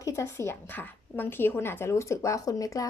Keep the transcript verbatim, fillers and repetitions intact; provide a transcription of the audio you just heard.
ที่จะเสี่ยงค่ะ บางทีคุณอาจจะรู้สึกว่าคุณไม่กล้า